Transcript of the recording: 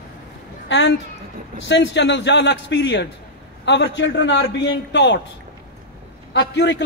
And since General Zia-ul-Haq's period, our children are being taught a curriculum.